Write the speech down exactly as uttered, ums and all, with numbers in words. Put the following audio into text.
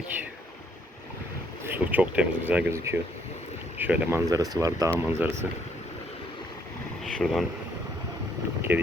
Su çok temiz, güzel gözüküyor. Şöyle manzarası var, dağ manzarası. Şuradan kedi.